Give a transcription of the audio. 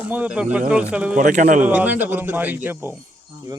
போது இப்போ பெட்ரோல் செலவு, கொடைக்கானல். செலவு மாறிக்கிட்டே போகும்.